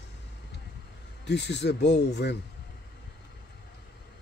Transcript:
This is a bow van.